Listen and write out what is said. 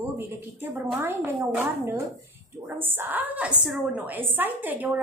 Bila kita bermain dengan warna, diorang sangat seronok, excited diorang.